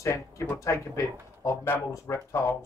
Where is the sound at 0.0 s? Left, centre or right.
Left.